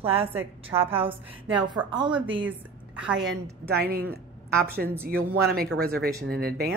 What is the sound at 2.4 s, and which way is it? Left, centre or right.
Speech, centre.